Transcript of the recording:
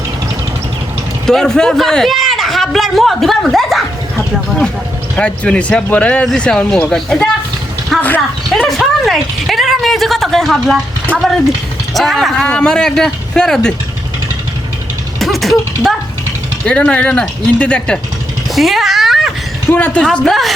তোর ফের পেয়ারাটা হাবলার মোহ দিবার মধ্যে যা হাবলা কর, হাবলা। খাচ্ছুনি সব বরে দিছে আমার মুখ। এটা হাবলা, এটা শরম নাই, এটা আমি এই যে কথা কই হাবলা আবার চালা। আমার একটা ফেরত দে। ধর। এটা না, এটা না, ইনতে দে একটা। তোরা তো। হাবলা।